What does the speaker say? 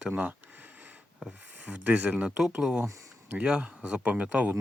В дизельне топливо, я запам'ятав одну.